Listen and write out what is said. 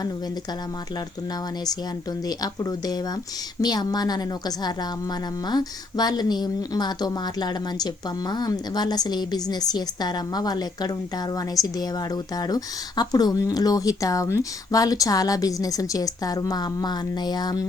నువ్వెందుకు అలా మాట్లాడుతున్నావు అనేసి అంటుంది. అప్పుడు దేవ, మీ అమ్మా నాన్నను ఒకసారి రమ్మనమ్మా, వాళ్ళని మాతో మాట్లాడమని చెప్పమ్మా, వాళ్ళు అసలు ఏ బిజినెస్ చేస్తారమ్మా, వాళ్ళు ఎక్కడ ఉంటారు అనేసి దేవ అడుగుతాడు. అప్పుడు లోహిత, వాళ్ళు చాలా బిజినెస్లు చేస్తారు, మా అమ్మ అన్నయ్య.